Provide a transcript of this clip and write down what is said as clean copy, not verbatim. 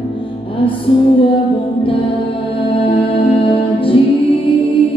A sua vontade.